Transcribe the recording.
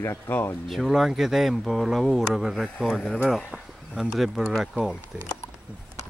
Raccoglie. Ci vuole anche tempo, lavoro per raccogliere, però andrebbero raccolti.